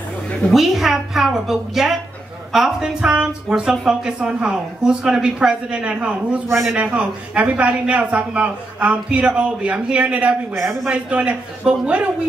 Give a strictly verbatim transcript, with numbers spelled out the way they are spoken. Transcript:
We have power, but yet oftentimes we're so focused on home. Who's gonna be president at home? Who's running at home? Everybody now talking about um, Peter Obi. I'm hearing it everywhere. Everybody's doing that. But what are we